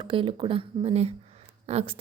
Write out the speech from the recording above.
ಕೈಲೂ ಕೂಡ ಮನೆ. ಹಾಕ್ಸ್ತೀನಿ.